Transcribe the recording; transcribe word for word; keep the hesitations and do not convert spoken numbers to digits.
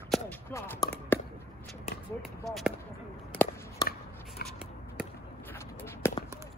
Oh, God. Wait, the ball.